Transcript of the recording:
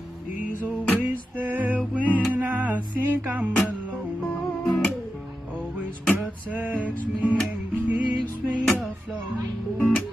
He's always there when I think I'm alone. Always protects me and keeps me afloat.